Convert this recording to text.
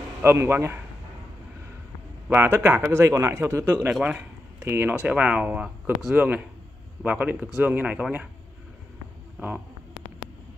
Âm các bác nhé. Và tất cả các cái dây còn lại theo thứ tự này các bác này thì nó sẽ vào cực dương này, vào các điện cực dương như này các bác nhé. Đó.